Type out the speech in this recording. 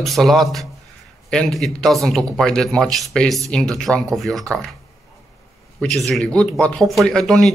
Helps a lot, and it doesn't occupy that much space in the trunk of your car, which is really good. But hopefully I don't need